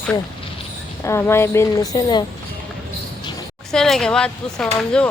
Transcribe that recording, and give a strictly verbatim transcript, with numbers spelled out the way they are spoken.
છે. આ માયા બેનને છે ને છે ને કે વાત પૂછો, આમ જુઓ.